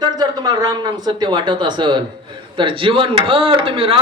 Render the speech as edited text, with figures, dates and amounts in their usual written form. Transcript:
तर जर तुम्हाला राम नाम सत्य वाटत असेल तर जीवनभर तुम्ही राम.